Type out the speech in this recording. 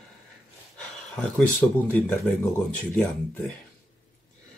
A questo punto intervengo conciliante.